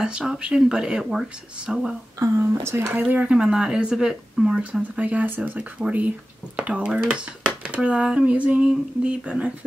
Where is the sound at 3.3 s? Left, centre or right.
Centre.